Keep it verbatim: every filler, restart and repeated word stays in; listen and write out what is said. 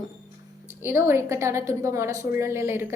ஏதோ ஒரு இக்கட்டான துன்பமான சூழ்நிலையில் இருக்கிற.